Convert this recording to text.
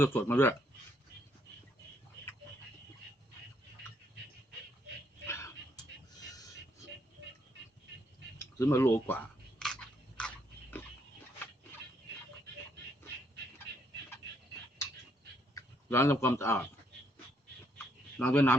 สดๆมาด้วย ซื้อมาโลกว่า ล้างทำความสะอาด ล้างด้วยน้ำ